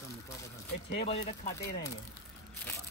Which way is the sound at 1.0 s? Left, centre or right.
Centre.